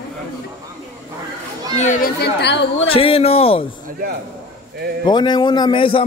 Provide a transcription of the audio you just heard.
Mire, bien sentado, Buda. Chinos. Ponen una mesa.